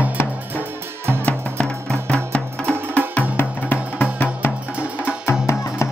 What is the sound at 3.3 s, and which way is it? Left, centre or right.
Music, left.